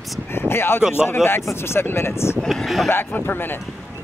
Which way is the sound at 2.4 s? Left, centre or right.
Centre.